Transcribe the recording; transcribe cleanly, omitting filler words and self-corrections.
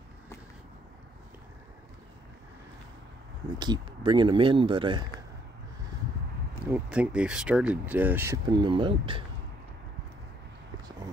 They keep bringing them in, but I don't think they've started shipping them out. So